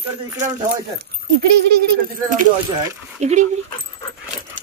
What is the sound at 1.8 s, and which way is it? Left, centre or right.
Speech, right.